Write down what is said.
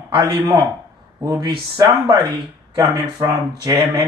Alimo will be somebody coming from Germany.